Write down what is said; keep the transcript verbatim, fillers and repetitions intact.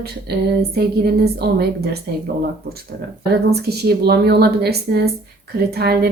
E, sevgiliniz olmayabilir sevgili Oğlak burçları. Aradığınız kişiyi bulamıyor olabilirsiniz. Kriterleri